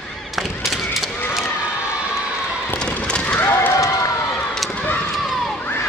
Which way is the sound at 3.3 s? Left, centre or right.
Left.